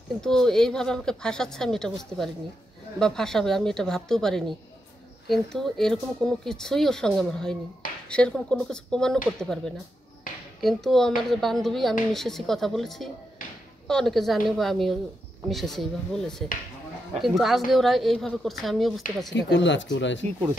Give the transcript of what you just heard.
কিন্তু এইভাবে আমাকে ফাঁসাচ্ছে আমি এটা বুঝতে পারিনি, বা ফাঁসাবে আমি এটা ভাবতেও পারিনি। কিন্তু এরকম কোনো কিছুই ওর সঙ্গে আমার হয়নি, সেরকম কোনো কিছু প্রমাণও করতে পারবে না। কিন্তু আমার যে বান্ধবী, আমি মিশেছি, কথা বলেছি, অনেকে জানে বা আমিও মিশেছি এইভাবে বলেছে। কিন্তু আজকে ওরা এইভাবে করছে আমিও বুঝতে পারছি না। কি করলো আজকে ওরা এসে? কি করেছে?